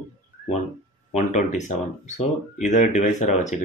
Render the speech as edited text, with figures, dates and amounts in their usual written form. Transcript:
1 127. So இதை டிவைசராக வச்சுக்கிட்டு.